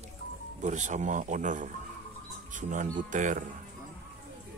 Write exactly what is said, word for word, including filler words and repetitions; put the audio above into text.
Bersama owner Sunan Buter.